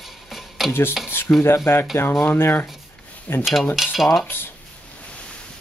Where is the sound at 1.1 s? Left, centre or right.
Left.